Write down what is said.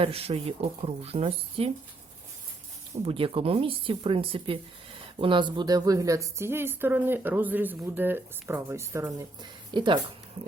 Першої окружності. У будь-якому місці, в принципі, у нас буде вигляд з цієї сторони, розріз буде з правої сторони. І так,